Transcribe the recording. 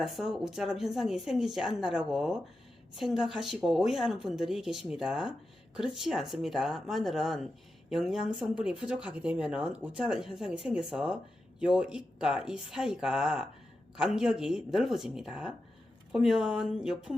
웃자람 현상이 생기지 않나라고 생각하시고 오해하는 분들이 계십니다. 그렇지 않습니다. 마늘은 영양 성분이 부족하게 되면은 웃자람 현상이 생겨서 요 잎과 이 사이가 간격이 넓어집니다. 보면 요